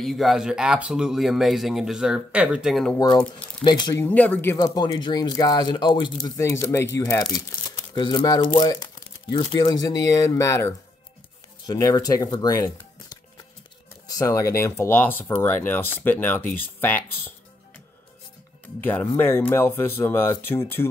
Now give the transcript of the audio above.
You guys are absolutely amazing and deserve everything in the world. Make sure you never give up on your dreams, guys, and always do the things that make you happy. Because no matter what, your feelings in the end matter. So never take them for granted. Sound like a damn philosopher right now, spitting out these facts. Got a Merry Melfis, some two